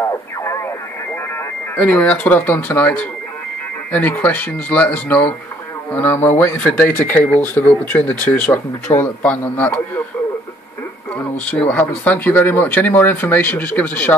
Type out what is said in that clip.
Anyway, that's what I've done tonight. Any questions, let us know. And I'm waiting for data cables to go between the two so I can control it bang on that. And we'll see what happens. Thank you very much. Any more information, just give us a shout.